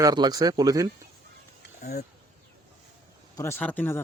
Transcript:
টাকার লাগছে পলিথিন? প্রায় 3500।